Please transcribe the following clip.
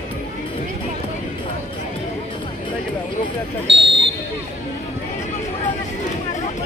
अच्छा खेला, वो लोग भी अच्छा खेला।